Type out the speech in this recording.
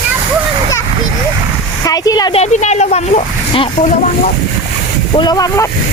ใครที่เราเดินพี่แม่ระวังลูกอ่ะปูระวังรถ ปูระวังรถ